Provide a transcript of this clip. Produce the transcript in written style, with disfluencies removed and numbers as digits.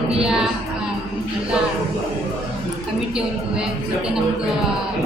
ಎಲ್ಲ ಕಮಿಟಿಯವ್ರಿಗೂ ಮತ್ತು ನಮ್ಮದು.